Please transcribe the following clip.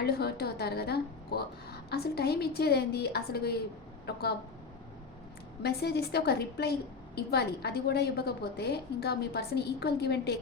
వాళ్ళు హర్ట్ అవుతారు కదా. అసలు టైం ఇచ్చేదేంది? అసలు ఒక మెసేజ్ ఇస్తే ఒక రిప్లై ఇవ్వాలి. అది కూడా ఇవ్వకపోతే ఇంకా మీ person equal give and take.